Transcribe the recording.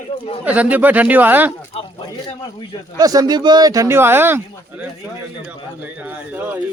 એ સંદીપભાઈ, ઠંડી વાય? એ સંદીપભાઈ, ઠંડી વાય?